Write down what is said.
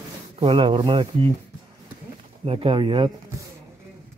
Toda la horma de aquí, la cavidad.